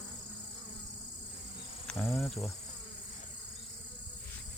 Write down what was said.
아, 좋아.